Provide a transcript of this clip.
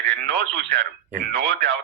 ఎన్నో చూశారు, ఎన్నో దేవతలు.